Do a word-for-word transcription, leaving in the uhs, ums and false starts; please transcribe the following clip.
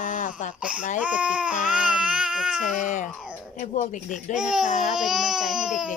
ฝากกดไลค์ กดติดตาม กดแชร์ ให้พวกเด็กๆด้วยนะคะ เป็นกำลังใจให้เด็กๆ